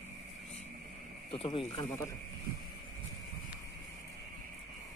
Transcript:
Tutup iki. Kan motor.